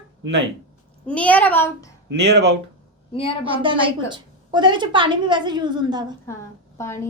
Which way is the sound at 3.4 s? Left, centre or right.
Right.